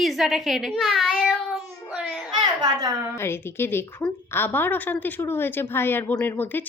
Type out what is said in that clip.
পিৎজাটা খেয়ে নে। না, এরকম করে। আর এদিকে দেখুন আবার অশান্তি শুরু হয়েছে ভাই আর বোনের মধ্যে।